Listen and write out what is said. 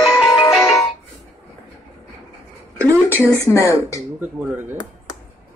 Bluetooth mode. Bluetooth மோடில் இருக்குது.